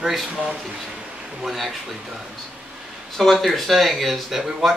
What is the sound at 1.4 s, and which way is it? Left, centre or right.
Speech, centre.